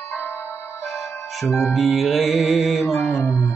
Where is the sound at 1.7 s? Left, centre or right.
Centre.